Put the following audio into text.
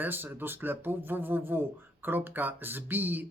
Do sklepu www.zbij.